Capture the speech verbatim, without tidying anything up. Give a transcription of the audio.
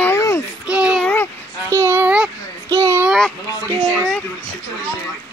Scary, scary, scary, scary.